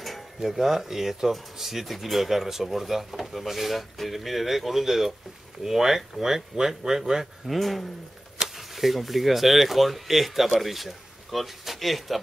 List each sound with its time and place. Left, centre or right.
0.4 s speech: centre
7.4 s speech: centre